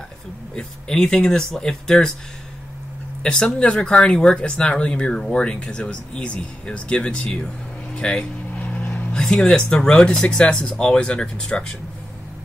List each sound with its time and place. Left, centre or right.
0.6 s speech: centre
3.2 s speech: centre
8.5 s vehicle: left
9.1 s speech: centre